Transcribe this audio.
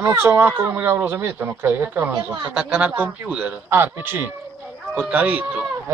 Non so manco come cavolo si mettono, ok? Che cavolo ne so. Si attaccano al computer. Ah, al PC. Col cavetto.